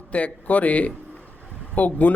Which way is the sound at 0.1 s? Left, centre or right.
Left.